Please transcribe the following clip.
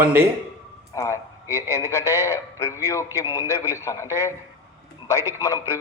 అండి. ఎందుకంటే ప్రివ్యూకి ముందే పిలుస్తాను. అంటే బయటికి మనం.